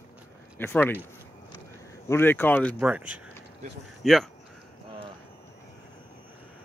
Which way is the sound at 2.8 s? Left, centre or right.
Centre.